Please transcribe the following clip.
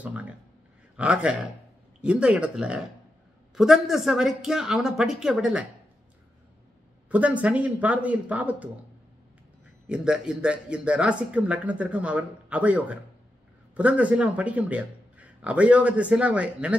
சொன்னாங்க. ஆக இந்த இடத்துல புதன் தசை வரைக்கும் அவனை படிக்க விடலை. புதன் சனியின் பார்வையில் பாபத்துவம். இந்த இந்த இந்த ராசிக்கும் லக்னத்திற்கும் அவர் அவயோகர். புதன் தசையில் அவன் படிக்க முடியாது. அவயோக திசையில் அவன் நினைச்ச